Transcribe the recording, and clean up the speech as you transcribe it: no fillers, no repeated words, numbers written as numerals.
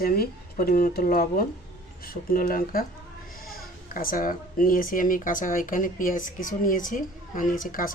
আমি পরিমাণ মতো লবণ, শুকনো লঙ্কা, কাঁচা নিয়েছি আমি, কাঁচা এখানে পেঁয়াজ কিছু নিয়েছি, আর নিয়েছি কাঁচা।